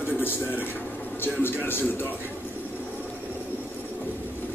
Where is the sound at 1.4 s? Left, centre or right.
Left.